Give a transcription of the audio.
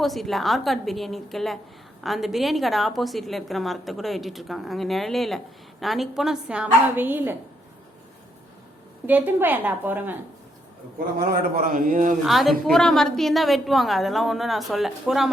ஆப்போசிட்டில் ஆர்காட் பிரியாணி இருக்குல்ல, அந்த பிரியாணி கடை ஆப்போசிட்டில் இருக்கிற மரத்தை கூட வெட்டிட்டு இருக்காங்க. அங்கே நிழலே இல்லை. நான் அன்றைக்கி போனால் செம்ம வெயில். இது எத்தனை போயாண்டா போகிறவன்? பூரா மரம் வெட்ட போறாங்க. நீ அது பூரா மரத்தையும் தான் வெட்டுவாங்க. அதெல்லாம் ஒன்றும் நான் சொல்ல பூரா.